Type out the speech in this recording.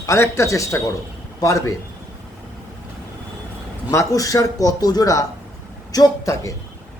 আরেকটা চেষ্টা করো, পারবে। মাকড়সার কত জোড়া চোখ থাকে?